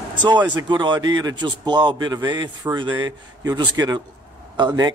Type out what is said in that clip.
It's always a good idea to just blow a bit of air through there. You'll just get an